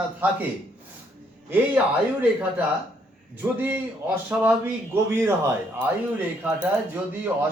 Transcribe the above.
থাকে। এই আয়ু রেখাটা যদি অস্বাভাবিক গভীর হয়, আয়ু রেখাটা যদি